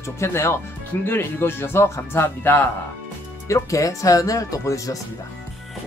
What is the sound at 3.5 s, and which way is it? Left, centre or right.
Speech, left.